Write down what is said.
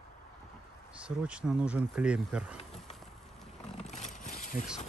Срочно нужен клемпер.